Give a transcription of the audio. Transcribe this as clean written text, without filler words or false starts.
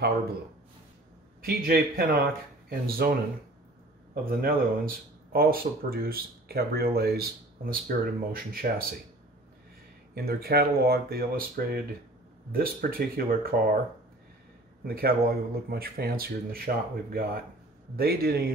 Powder blue. P.J. Pennock and Zonen of the Netherlands also produced cabriolets on the Spirit of Motion chassis. In their catalog, they illustrated this particular car. In the catalog, it would look much fancier than the shot we've got. They did a